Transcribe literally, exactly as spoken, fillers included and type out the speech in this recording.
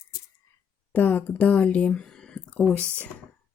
Так, далі ось.